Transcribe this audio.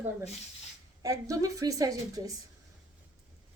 পারবেন, একদমই ফ্রি সাইজের ড্রেস।